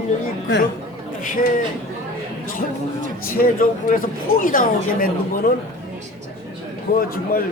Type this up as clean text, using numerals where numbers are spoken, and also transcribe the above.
그렇게 전체적으로 해서 포기당하게 만든 거는 그 정말.